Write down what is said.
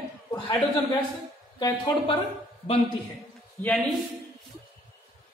और hydrogen gas cathode पर बनती है। यानी।